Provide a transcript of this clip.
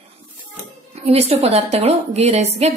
ಇವಿಷ್ಟು ಪದಾರ್ಥಗಳು ಗೀ ರೈಸ್ಗೆ.